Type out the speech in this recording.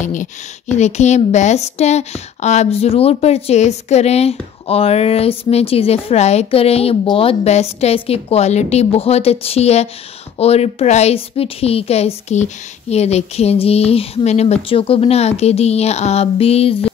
ये देखें, ये बेस्ट है, आप ज़रूर परचेज़ करें और इसमें चीज़ें फ्राई करें। ये बहुत बेस्ट है, इसकी क्वालिटी बहुत अच्छी है और प्राइस भी ठीक है इसकी। ये देखें जी, मैंने बच्चों को बना के दी हैं, आप भी।